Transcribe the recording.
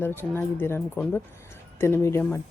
ಎಲ್ಲರೂ ಚೆನ್ನಾಗಿದ್ದೀರಾ ಅಂದ್ಕೊಂಡು ಇವತ್ತಿನ ವೀಡಿಯೋ.